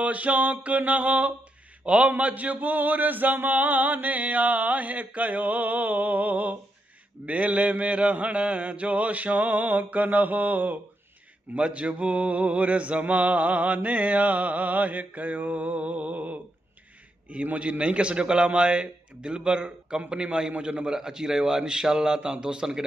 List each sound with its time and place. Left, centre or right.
0.0 s mantra: right
7.2 s mantra: right
11.5 s mantra: right
17.3 s a man's voice: right